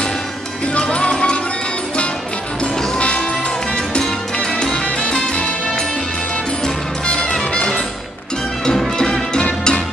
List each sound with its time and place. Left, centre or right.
0.7 s music: left
2.6 s music: left
6.6 s music: left
8.9 s music: centre